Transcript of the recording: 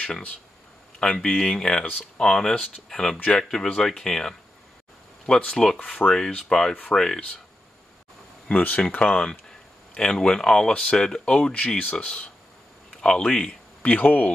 I'm being as honest and objective as I can. Let's look phrase by phrase. Muhsin Khan, and when Allah said, "O Jesus," Ali, behold,